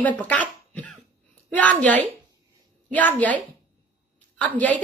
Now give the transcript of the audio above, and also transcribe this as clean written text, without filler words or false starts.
មិនប្រកាច់វាអត់និយាយវាអត់និយាយអត់និយាយ។